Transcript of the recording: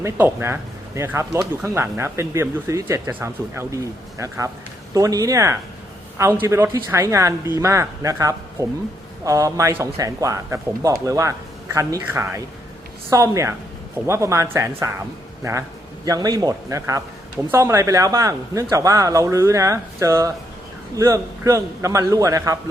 ไม่ตกนะเนี่ยครับรถอยู่ข้างหลังนะ เป็น BMW Series 7 730 LD นะครับ ตัวนี้เนี่ย เอาจริงเป็นรถที่ใช้งานดีมากนะครับ ผม ไมล์200,000กว่า แต่ผมบอกเลยว่าคันนี้ขาย ซ่อมเนี่ย ผมว่าประมาณ130,000นะยังไม่หมดนะครับ ผมซ่อมอะไรไปแล้วบ้าง เนื่องจากว่าเรารื้อนะ เจอ เรื่องเครื่องน้ำมันรั่วนะครับ